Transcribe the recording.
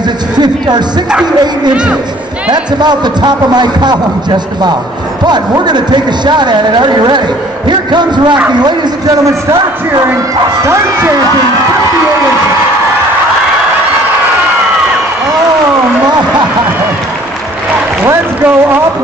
It's 50 or 68 inches. That's about the top of my column, just about. But we're going to take a shot at it. Are you ready? Here comes Rocky. Ladies and gentlemen, start cheering, start chanting, 58 inches. Oh, my. Let's go up.